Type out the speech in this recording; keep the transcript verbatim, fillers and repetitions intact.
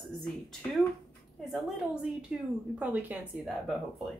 Z two is a little Z two. You probably can't see that, but hopefully.